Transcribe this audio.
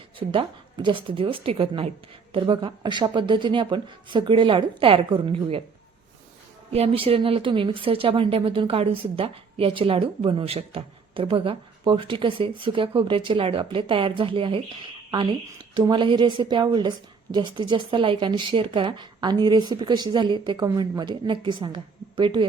सुद्धा जास्त दिवस टिकत नाहीत. तर बघा, अशा पद्धतीने आपण सगळे लाडू तयार करून घेऊयात. या मिश्रणाला तुम्ही मिक्सरच्या भांड्यामधून काढून सुद्धा याचे लाडू बनवू शकता. तर बघा, पौष्टिक असे सुक्या खोबऱ्याचे लाडू आपले तयार झाले आहेत. आणि तुम्हाला ही रेसिपी आवडल्यास जास्तीत जास्त लाईक आणि शेअर करा आणि रेसिपी कशी झाली ते कमेंटमध्ये नक्की सांगा. भेटूया.